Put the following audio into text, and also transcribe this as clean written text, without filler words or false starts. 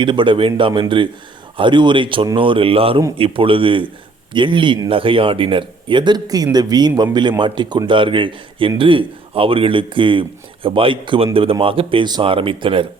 ஈடுபட வேண்டாம் என்று அறிவுரை சொன்னோர் எல்லாரும் இப்பொழுது எள்ளி நகையாடினர். எதற்கு இந்த வீண் வம்பிலே மாட்டிக்கொண்டார்கள் என்று அவர்களுக்கு வாய்க்கு வந்த விதமாக பேச ஆரம்பித்தனர்.